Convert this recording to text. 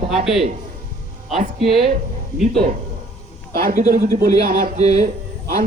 ভাবে আজকে মৃত, তার ভিতরে যদি বলি আমার যে।